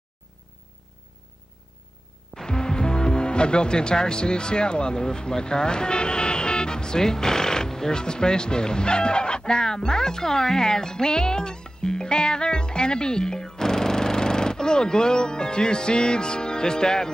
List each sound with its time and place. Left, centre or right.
2.4 s speech: left